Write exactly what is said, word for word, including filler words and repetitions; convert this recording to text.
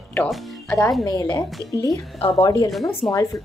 Top. ಅದಾದಮೇಲೆ ಇಲ್ಲಿ ಬಾಡಿಯಲ್ಲೂ small.